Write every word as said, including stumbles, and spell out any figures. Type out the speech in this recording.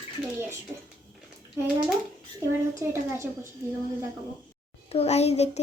বেরিয়ে আসবে। হয়ে গেল। এবার হচ্ছে এটা গ্যাসে বসিয়ে দিয়ে তোমাদের দেখাবো। তো গাইস, দেখতে।